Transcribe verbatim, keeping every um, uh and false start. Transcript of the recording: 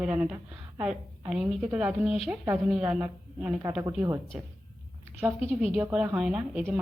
রান্নাটা। আর আর এমনিতে তো রাঁধুনি এসে রাঁধুনি রান্না মানে কাটাকুটি হচ্ছে, সব কিছু ভিডিও করা হয় না। এই যে।